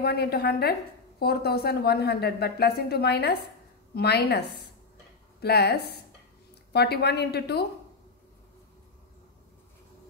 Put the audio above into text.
1 into 100, 4100, but plus into minus, minus, plus 41 into 2,